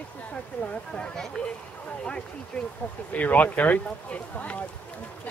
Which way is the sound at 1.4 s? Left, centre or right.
Left.